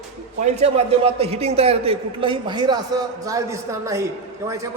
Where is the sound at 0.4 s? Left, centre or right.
Right.